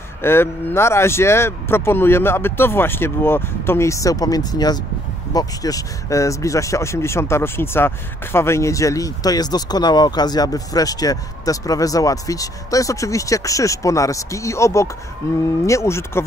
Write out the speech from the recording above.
Na razie proponujemy, aby to właśnie było to miejsce upamiętnienia, bo przecież zbliża się 80. rocznica Krwawej Niedzieli i to jest doskonała okazja, aby wreszcie tę sprawę załatwić. To jest oczywiście Krzyż Ponarski i obok nieużytkowany.